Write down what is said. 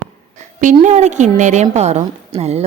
പിന്നെ അവിടെ കിന്നരയും പാറും നല്ല.